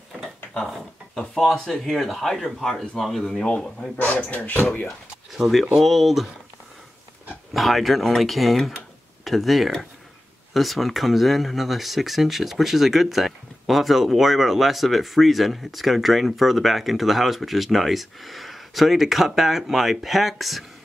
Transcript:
The faucet here, the hydrant part is longer than the old one. Let me bring it up here and show you. So the old hydrant only came to there. This one comes in another 6 inches, which is a good thing. We'll have to worry about it less of it freezing. It's going to drain further back into the house, which is nice. So I need to cut back my PEX.